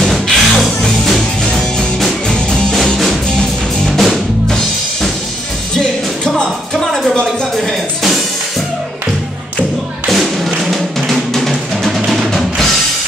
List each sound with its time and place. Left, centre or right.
0.0 s music: centre
3.3 s music: centre
5.8 s music: centre
6.8 s a sound: centre
7.5 s music: centre
10.0 s music: centre
11.1 s music: centre
12.3 s drum kit: centre